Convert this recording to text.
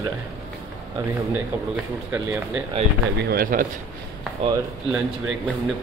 अभी हमने कपड़ों के शूट्स कर लिए अपने, आयुष भाई भी हमारे साथ, और लंच ब्रेक में हमने।